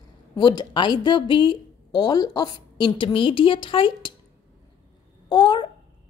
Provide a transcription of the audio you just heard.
would either be all of intermediate height or